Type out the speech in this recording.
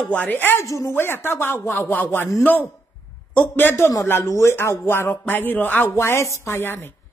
wa rre. Ẹ ju ne uwẹ ya ta wa, wa, wa, wa, no. Okpia Ẹdo ne ọ lala uwẹ, a wa rhọkpa ghi rrọọ, a wa expire nẹ.